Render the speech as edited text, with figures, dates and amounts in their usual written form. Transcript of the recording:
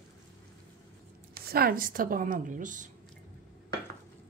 Servis tabağına alıyoruz.